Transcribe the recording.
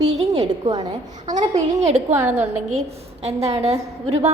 പിഴിഞ്ഞെടുക്കുവാണ്. അങ്ങനെ പിഴിഞ്ഞെടുക്കുകയാണെന്നുണ്ടെങ്കിൽ എന്താണ്, ഒരുപാട്.